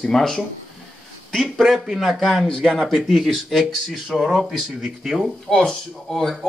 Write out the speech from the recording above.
Σου. Τι πρέπει να κάνεις για να πετύχεις εξισορρόπηση δικτύου;